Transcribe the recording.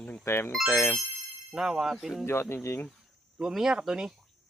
หนึ่งแต้มหนึ่งแต้ม น่าว่าเป็น สุดยอดจริง ตัวเมียครับตัวนี้